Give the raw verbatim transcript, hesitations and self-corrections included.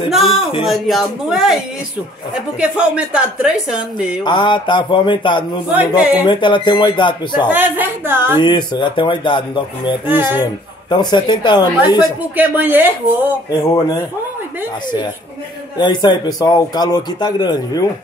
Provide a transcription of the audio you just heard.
Não, Arialdo, não é isso. É porque foi aumentado três anos meu. Ah, tá, foi aumentado. No, foi no documento ela tem uma idade, pessoal. É verdade. Isso, ela tem uma idade no documento, é. Isso mesmo. Então, setenta anos, é isso? Mas Foi porque mãe errou. Errou, né? Foi, bem. Tá certo. E é isso aí, pessoal. O calor aqui tá grande, viu?